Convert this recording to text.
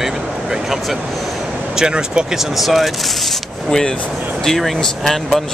Moving, great comfort. Generous pockets on the side with D-rings and bungee.